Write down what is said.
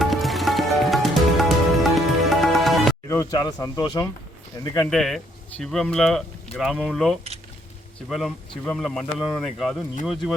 ఈరోజు చాలా సంతోషం, ఎందుకంటే చివ్వెంల గ్రామంలో చివ్వెంల మండలంలోనే కాదు, నియోజకవర్గ.